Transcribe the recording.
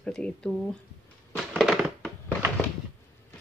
Seperti itu.